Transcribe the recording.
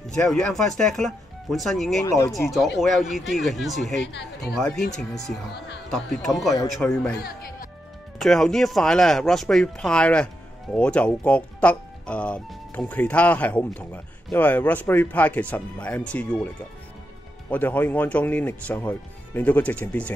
而且由於 M5 Stack 咧本身已經內置咗 OLED 嘅顯示器，同學喺編程嘅時候特別感覺有趣味。最後呢一塊咧 Raspberry Pi 咧，我就覺得同其他係好唔同嘅，因為 Raspberry Pi 其實唔係 MCU 嚟㗎，我哋可以安裝 Linux 上去，令到佢直情變成。